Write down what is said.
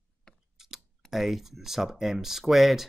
A sub m squared.